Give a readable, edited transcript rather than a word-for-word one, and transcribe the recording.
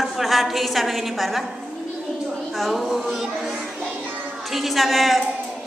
ପଢ଼ା ଠିକ୍ ହିସାବେ ହେଇ ନି ପାରବା ଆଉ ଠିକ୍ ହିସାବେ।